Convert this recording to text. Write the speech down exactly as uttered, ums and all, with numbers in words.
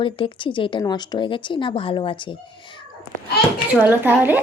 দেখছি যে এটা নষ্ট হয়ে গেছে না ভালো আছে। চলো তাহলে।